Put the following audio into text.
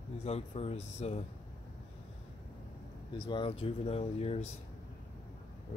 He's out for his wild juvenile years.